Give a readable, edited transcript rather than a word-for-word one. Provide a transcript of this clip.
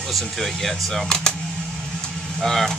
Listened to it yet, so.